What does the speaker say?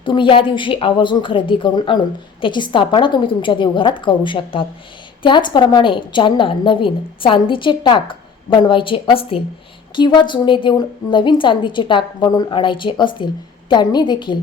तुम्ही या दिवशी आवर्जून खरेदी करून आणून त्याची स्थापना तुम्ही तुमच्या देवघरात करू शकतात. त्याचप्रमाणे ज्यांना नवीन चांदीचे टाक बनवायचे असतील किंवा जुने देऊन नवीन चांदीचे टाक बनवून आणायचे असतील, त्यांनी देखील.